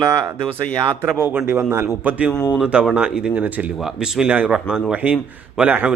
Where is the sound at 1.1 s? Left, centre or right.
Right.